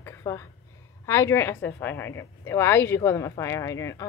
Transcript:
Hydrant. I said fire hydrant. Well, I usually call them a fire hydrant.